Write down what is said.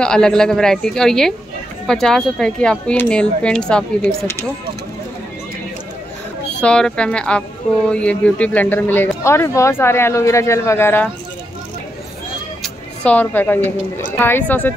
अलग अलग वैरायटी के। और ये 50 रुपए की आपको ये नेल पेंट्स आप ये देख सकते हो। 100 रुपये में आपको ये ब्यूटी ब्लेंडर मिलेगा। और भी बहुत सारे aloe vera gel वगैरह 100 रुपये का ये भी मिलेगा। 250 से।